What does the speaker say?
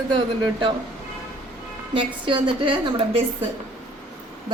തോന്നുന്നുണ്ട് കേട്ടോ. നെക്സ്റ്റ് വന്നിട്ട് നമ്മുടെ ബസ്.